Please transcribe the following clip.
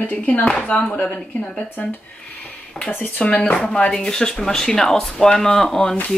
Mit den Kindern zusammen oder wenn die Kinder im Bett sind, dass ich zumindest nochmal die Geschirrspülmaschine ausräume und die